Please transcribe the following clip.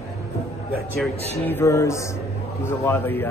We got Gerry Cheevers. These are a lot of the